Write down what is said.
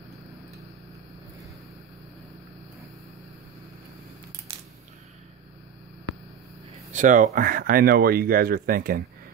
So I know what you guys are thinking.